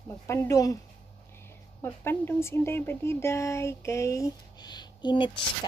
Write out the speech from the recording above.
Magpandong. Magpandong si Inday Badiday kay init.